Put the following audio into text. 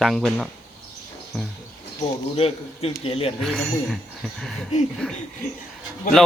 สั่งเพิ่นเนาะ โบดูเด้อจึงเจเลียนด้วยน้ำมือ เรา